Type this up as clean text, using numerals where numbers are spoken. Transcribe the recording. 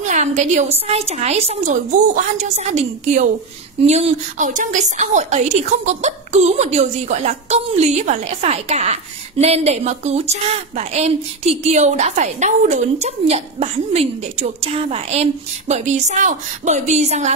Làm cái điều sai trái xong rồi vu oan cho gia đình Kiều. Nhưng ở trong cái xã hội ấy thì không có bất cứ một điều gì gọi là công lý và lẽ phải cả. Nên để mà cứu cha và em thì Kiều đã phải đau đớn chấp nhận bán mình để chuộc cha và em. Bởi vì sao? Bởi vì rằng là